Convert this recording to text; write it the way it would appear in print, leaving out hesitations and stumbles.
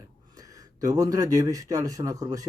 তো বন্ধুরা, যে বিষয়টি আলোচনা করবো।